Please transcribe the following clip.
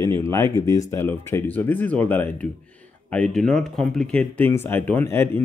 And you like this style of trading. So this is all that I do. I do not complicate things. I don't add in.